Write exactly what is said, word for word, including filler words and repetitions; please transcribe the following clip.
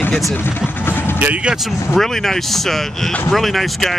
Gets it. Yeah, you got some really nice, uh, really nice guys.